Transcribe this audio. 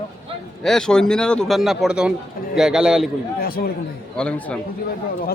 এ শহীদ মিনারও উঠান না, পরে তখন গালাগালি করবি। আসসালামু আলাইকুম ভাই। ওয়ালাইকুম আসসালাম।